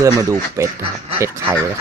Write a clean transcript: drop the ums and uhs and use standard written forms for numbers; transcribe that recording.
พื่อนมาดูเป็ดนะครับเป็ดไข่นะ